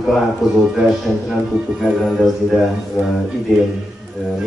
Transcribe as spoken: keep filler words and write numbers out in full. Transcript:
Találkozót, versenyt nem tudtuk megrendezni, de idén.